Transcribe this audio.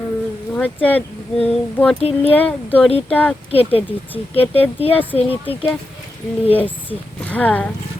হচ্ছে বটি নিয়ে দড়িটা কেটে দিচ্ছি, কেটে দিয়ে সিঁড়ি থেকে নিয়ে এসেছি। হ্যাঁ।